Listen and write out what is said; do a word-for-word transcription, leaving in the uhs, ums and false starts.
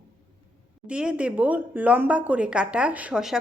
দিয়ে দেব লম্বা করে কাটা শসা।